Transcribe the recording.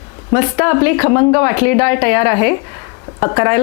मस्त आपली खमंग वाटली डाळ तयार आहे. करायला.